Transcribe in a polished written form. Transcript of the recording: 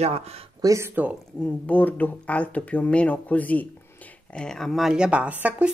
Già questo bordo alto più o meno così, a maglia bassa.